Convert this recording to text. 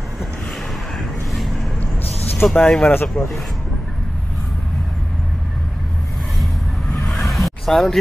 कस्तो दामी बनाएको छ प्लटिङ। सानो।